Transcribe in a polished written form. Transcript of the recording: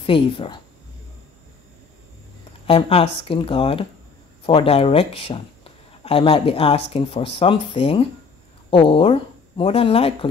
Favor. I'm asking God for direction. I might be asking for something, or more than likely